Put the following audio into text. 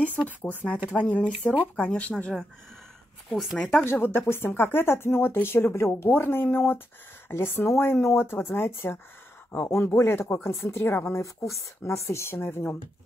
Здесь вот вкусно. Этот ванильный сироп, конечно же, вкусный. Также вот, допустим, как этот мед, я еще люблю горный мед, лесной мед. Вот знаете, он более такой концентрированный вкус, насыщенный в нем.